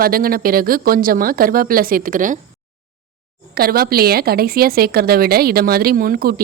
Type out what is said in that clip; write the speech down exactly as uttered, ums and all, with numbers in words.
வதங்கின பிறகு கொஞ்சமாக கருவேப்பிலை சேர்த்துக்கிறேன். கருவேப்பிலையை கடைசியாக சேர்க்கறத விட இதை மாதிரி முன்கூட்டி.